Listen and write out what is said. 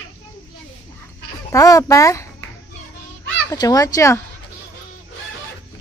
Tháo ba. Có chúng qua chưa?